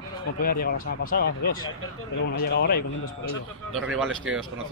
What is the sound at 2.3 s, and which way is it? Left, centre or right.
Speech, left.